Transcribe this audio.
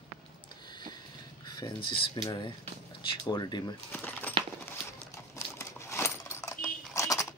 Fancy spinner है, अच्छी quality में।